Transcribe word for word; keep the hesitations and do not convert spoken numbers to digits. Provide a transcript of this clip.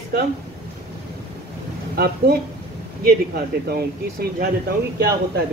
इसका आपको ये दिखा देता हूँ कि समझा देता हूँ कि क्या होता है।